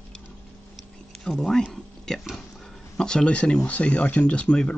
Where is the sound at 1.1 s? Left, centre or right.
Centre.